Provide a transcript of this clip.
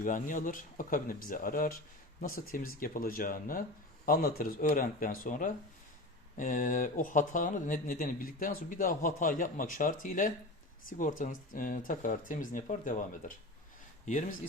Güvenliği alır. Akabinde bize arar. Nasıl temizlik yapılacağını anlatırız. Öğrendikten sonra o hatanın nedeni bildikten sonra bir daha o hata yapmak şartıyla sigortanı takar, temizliğini yapar, devam eder. Yerimiz.